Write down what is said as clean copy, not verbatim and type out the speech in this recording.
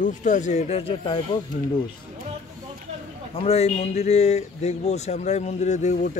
রূপটা আছে, এটা হচ্ছে টাইপ অফ হিন্দুস। আমরা এই মন্দিরে দেখব, শ্যামরায় মন্দিরে দেখব।